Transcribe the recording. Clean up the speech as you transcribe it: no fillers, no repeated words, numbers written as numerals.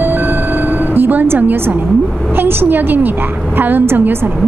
이번 정류소는 행신역입니다. 다음 정류소는